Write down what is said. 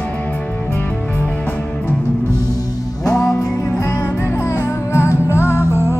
Walking hand in hand like lovers.